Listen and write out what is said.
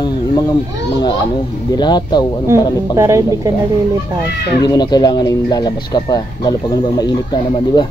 Yung mga ano, dilata o ano para may Para hindi ka nalilipasan. Hindi mo na kailangan na yung lalabas ka pa. Lalo pag ano bang mainit na naman, di ba?